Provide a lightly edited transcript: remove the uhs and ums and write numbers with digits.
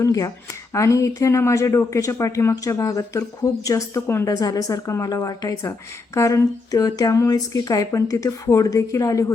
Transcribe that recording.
घ्या. आणि इथे ना माझ्या डोक्याच्या पाठीमागच्या भागात तर खूप जास्त कोंडा झाल्यासारखा मला वाटायचा, कारण त्यामुळेच की काय, पण तिथे फोड देखील आले होते.